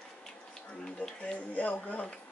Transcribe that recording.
Speed up that yoga.